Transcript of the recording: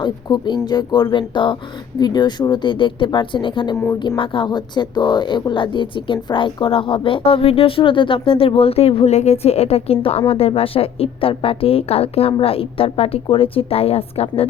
খুব এনজয় করবেন। তো ভিডিও শুরুতেই দেখতে পাচ্ছেন এখানে মুরগি মাখা হচ্ছে, তো এগুলা দিয়ে চিকেন ফ্রাই করা হবে। তো ভিডিও শুরুতে তো আপনাদের বলতেই ভুলে গেছি, এটা কিন্তু আমাদের বাসায় ইফতার পার্টি। কালকে আমরা ইফতার পার্টি করেছি, তাই আজকে আপনাদের।